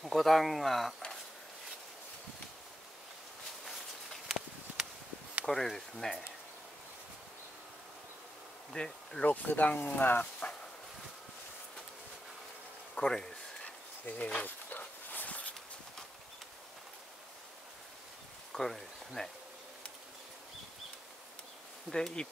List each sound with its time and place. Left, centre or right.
0.0 s speech: centre
3.6 s a sound: centre
5.4 s speech: centre
8.7 s speech: centre
9.2 s speech: left
12.9 s speech: centre
14.0 s speech: left
15.0 s a sound: left
18.5 s speech: centre
21.9 s speech: centre